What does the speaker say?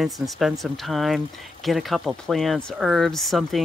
And spend some time, get a couple plants, herbs, something.